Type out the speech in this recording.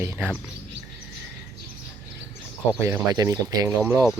นะครับ คอกพญาทองใบจะมีกำแพงล้อมรอบ